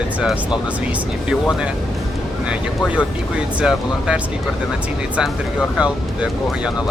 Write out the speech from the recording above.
Це славнозвісні піони, якою опікується волонтерський координаційний центр UAHelp, до якого я належу.